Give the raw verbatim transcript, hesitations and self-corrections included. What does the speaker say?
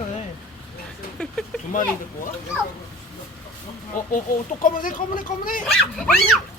두 마리 데리고 와? 어, 어, 어, 또 검은색, 검은색, 검은색! 검은색!